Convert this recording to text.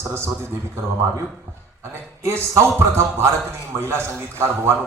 સરસ્વતી દેવી કરવામાં આવ્યું અને એ સૌ પ્રથમ ભારતની મહિલા સંગીતકાર હોવાનું.